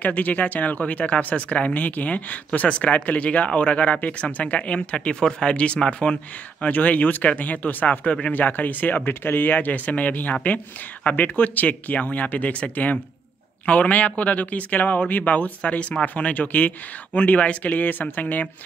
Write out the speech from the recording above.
कर दीजिएगा। चैनल को अभी तक आप सब्सक्राइब नहीं किए हैं तो सब्सक्राइब कर लीजिएगा। और अगर आप एक सैमसंग का M34 5G smartphone जो है यूज़ करते हैं तो सॉफ्टवेयर अपडेट में जाकर इसे अपडेट कर लीजिएगा, जैसे मैं अभी यहाँ पे अपडेट को चेक किया हूँ, यहाँ पे देख सकते हैं। और मैं आपको बता दूं कि इसके अलावा और भी बहुत सारे स्मार्टफोन हैं जो कि उन डिवाइस के लिए सैमसंग ने